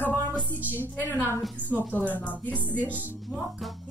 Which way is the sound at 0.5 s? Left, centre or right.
Right.